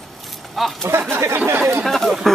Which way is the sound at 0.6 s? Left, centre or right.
Centre.